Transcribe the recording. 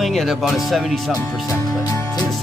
At about a 70-something percent clip. It's in the